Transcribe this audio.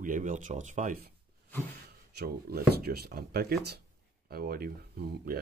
Wild Charge 5. So let's just unpack it. I already